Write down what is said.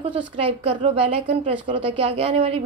को सब्सक्राइब कर लो, bell icon press करो ताकि आगे आने वाली।